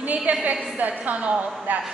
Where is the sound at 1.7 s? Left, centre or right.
Right.